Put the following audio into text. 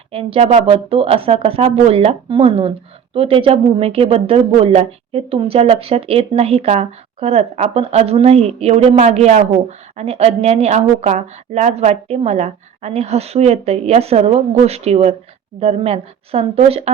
यांच्याबाबत तो असा कसा बोलला म्हणून. तो त्याच्या भूमिकेबद्दल बोलला हे तुमच्या लक्षात येत नाही का? खरंच आपण अजूनही एवढे मागे आहो आणि अज्ञानी आहो का? लाज वाटते मला आणि हसू येतंय या सर्व गोष्टीवर. दरम्यान संतोष.